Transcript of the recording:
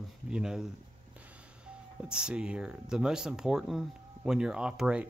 You know, let's see here. The most important when you're operate